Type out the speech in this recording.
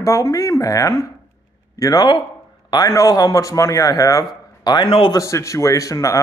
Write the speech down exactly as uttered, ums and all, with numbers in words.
About me, man. You know? I know how much money I have. I know the situation.